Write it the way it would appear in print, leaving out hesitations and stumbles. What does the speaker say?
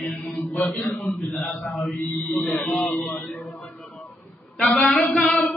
وعلم بالأساوي. تبارك.